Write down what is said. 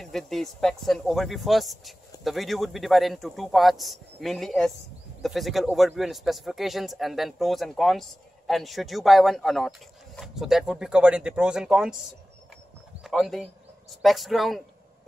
With the specs and overview first. The video would be divided into two parts, mainly as the physical overview and specifications, and then pros and cons, and should you buy one or not. So that would be covered in the pros and cons. On the specs ground,